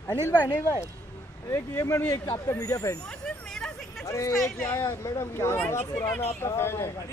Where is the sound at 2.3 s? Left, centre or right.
Left.